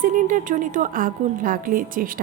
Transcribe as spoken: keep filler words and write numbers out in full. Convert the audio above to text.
সিলিন্ডারজনিত আগুন লাগলে চেষ্টা।